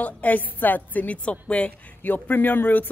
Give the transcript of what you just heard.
Esther Temitope, your premium realtor.